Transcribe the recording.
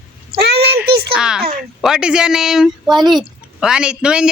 What is your name? Vanith. Vanith, నువ్వేం?